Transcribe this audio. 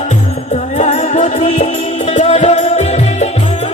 দয়াবতী। দরদিনী।